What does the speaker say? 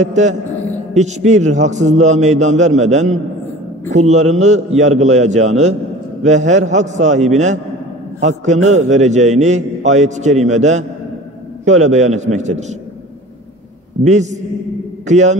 Ahirette hiçbir haksızlığa meydan vermeden kullarını yargılayacağını ve her hak sahibine hakkını vereceğini ayet-i kerimede şöyle beyan etmektedir. Biz kıyamet